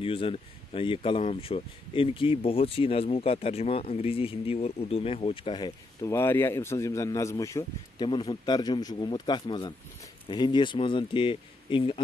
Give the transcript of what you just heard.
یُس زن یہِ کلام چھُ۔ ان کی بہت سی نظموں کا ترجمہ انگریزی، ہندی اور اردو میں ہو چکا ہے۔ تہٕ واریاہ أمۍ سٕنٛز یِم زن نظمہٕ چھِ، تِمن ہُنٛد ترجمہٕ چھُ گوٚمُت کتھ منٛز؟ ہندیَس منٛز تہِ۔